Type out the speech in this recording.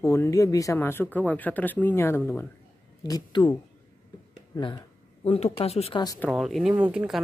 Pun dia bisa masuk ke website resminya teman-teman. Gitu. Nah, untuk kasus Castrol ini mungkin karena